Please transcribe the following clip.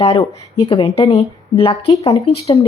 ఇక వెంటనే లక్కీ కనిపించటం.